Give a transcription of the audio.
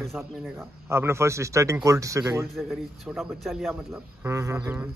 7 महीने का। आपने first starting Colt से करी? कोल्ट से करी, छोटा बच्चा लिया मतलब।